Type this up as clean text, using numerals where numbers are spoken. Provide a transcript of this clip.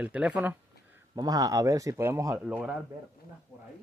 El teléfono. Vamos a ver si podemos lograr ver unas por ahí.